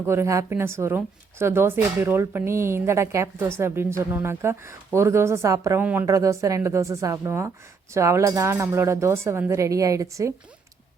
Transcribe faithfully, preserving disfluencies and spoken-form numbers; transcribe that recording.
ஒரு ஹாப்பினஸ் வரும். ஸோ தோசையை அப்படி ரோல் பண்ணி இந்தடா கேப் தோசை அப்படின்னு சொன்னோன்னாக்கா ஒரு தோசை சாப்பிட்றவன் ஒன்றரை தோசை ரெண்டு தோசை சாப்பிடுவான். ஸோ அவ்வளோதான், நம்மளோட தோசை வந்து ரெடி ஆயிடுச்சு.